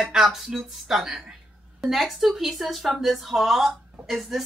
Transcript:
An absolute stunner. The next two pieces from this haul is this